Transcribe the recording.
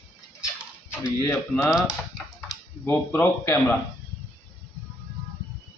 और ये अपना GoPro camera.